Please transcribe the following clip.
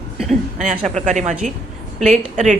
आणि अशा प्रकारे माझी प्लेट रेडी.